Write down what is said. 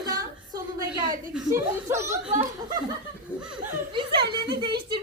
Sonuna geldik. Şimdi çocuklar üzerlerini değiştirmek.